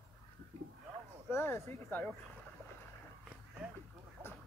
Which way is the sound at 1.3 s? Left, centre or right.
Centre.